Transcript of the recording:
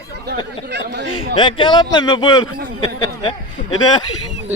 এ কেলাত নামে বইর এটা।